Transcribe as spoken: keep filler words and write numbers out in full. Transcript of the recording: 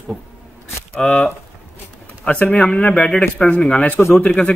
को आ, असल में हमने ना bad debt expense निकालना है। इसको दो तरीके से।